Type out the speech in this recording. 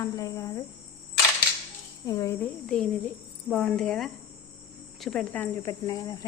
కాదు, ఇగో ఇది దీనిది బాగుంది కదా, చూపెడతాను చూపెట్టినా కదా.